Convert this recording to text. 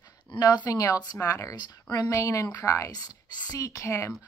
Nothing else matters. Remain in Christ. Seek him.